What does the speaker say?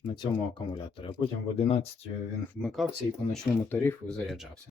на цьому акумуляторі. А потім в 11 він вмикався і по ночному тарифу заряджався.